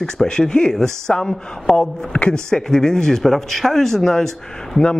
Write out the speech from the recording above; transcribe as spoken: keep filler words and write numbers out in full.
Expression here, the sum of consecutive integers, but I've chosen those numbers.